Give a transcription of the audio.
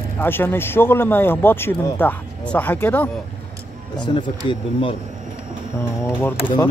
عشان الشغل ما يهبطش من تحت، صح كده؟ بس أنا فكيت بالمرة. هو برضه فك.